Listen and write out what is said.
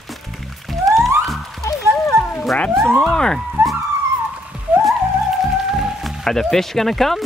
Grab some more. Are the fish going to come?